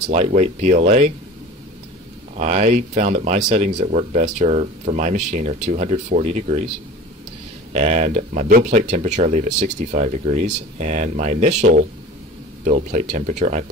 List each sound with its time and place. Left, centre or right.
0.1 s speech: right
2.3 s speech: right
7.7 s speech: right